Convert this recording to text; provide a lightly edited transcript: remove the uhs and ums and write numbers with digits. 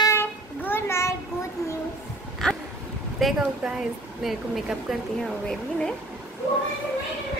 Good night, good news. देखो guys, मेरे को मेकअप कर दिया बेबी ने।